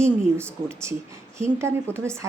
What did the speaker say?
হিং ইউজ করছি। হিংটা আমি প্রথমে।